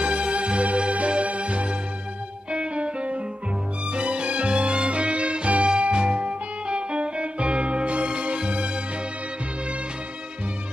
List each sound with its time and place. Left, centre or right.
0.0 s music: right